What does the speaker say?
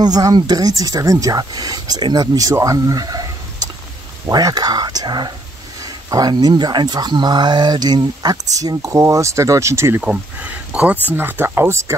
Langsam dreht sich der Wind, ja. Das erinnert mich so an Wirecard, ja. Aber nehmen wir einfach mal den Aktienkurs der Deutschen Telekom. Kurz nach der Ausgabe.